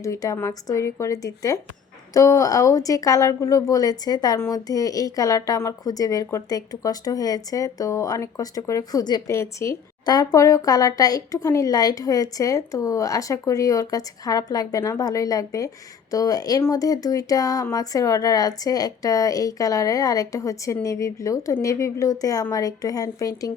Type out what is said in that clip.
দুইটা মাস্ক তৈরি করে দিতে। তো ও যে কালারগুলো বলেছে তার মধ্যে এই কালারটা আমার খুঁজে বের করতে একটু কষ্ট হয়েছে, তো অনেক কষ্ট করে খুঁজে পেয়েছি। তারপরেও কালারটা একটুখানি লাইট হয়েছে, তো আশা করি ওর কাছে খারাপ লাগবে না, ভালোই লাগবে। তো এর মধ্যে দুইটা মাস্কের অর্ডার আছে, একটা এই কালারের আর একটা হচ্ছে নেভি ব্লু। তো নেভি ব্লুতে আমার একটু হ্যান্ড পেন্টিং।